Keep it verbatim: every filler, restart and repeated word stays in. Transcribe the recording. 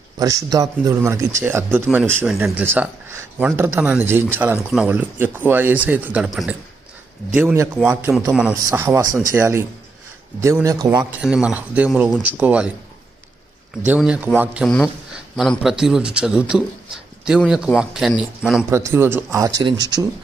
పరిశుద్ధాత్మ దేవుడు మనకిచ్చే అద్భుతమైన విషయం ఏంటంటే తెలుసా? ఒంటరితనాన్ని జయించాలనుకున్న వాళ్ళు ఎక్కువ యేసయ్యతో గడపండి. దేవుని యొక్క వాక్యంతో మనం సహవాసం చేయాలి. దేవుని యొక్క వాక్యాన్ని మన హృదయంలో ఉంచుకోవాలి. దేవుని యొక్క వాక్యమును మనం ప్రతిరోజు చదువుతూ, దేవుని యొక్క వాక్యాన్ని మనం ప్రతిరోజు ఆచరించుచు.